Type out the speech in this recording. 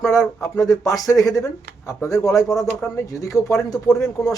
আপনারা আপনাদের পার্সে রেখে দেবেন, আপনাদের গলায় পরা দরকার নেই। যদি কেউ পরেন তো পরবেন, কোনো।